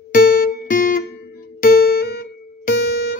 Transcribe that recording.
(no speech)